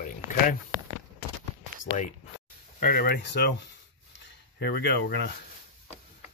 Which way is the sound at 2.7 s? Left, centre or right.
Left.